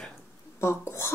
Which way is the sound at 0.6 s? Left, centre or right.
Left.